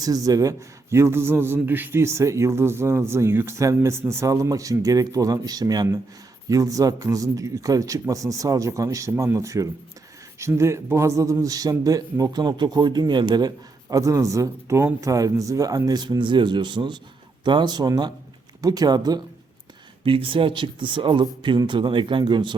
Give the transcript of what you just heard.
Sizlere yıldızınızın düştüyse yıldızınızın yükselmesini sağlamak için gerekli olan işlemi, yani yıldız hakkınızın yukarı çıkmasını sağlayacak olan işlemi anlatıyorum. Şimdi bu hazırladığımız işlemde nokta nokta koyduğum yerlere adınızı, doğum tarihinizi ve anne isminizi yazıyorsunuz. Daha sonra bu kağıdı bilgisayar çıktısı alıp printer'dan ekran görüntüsü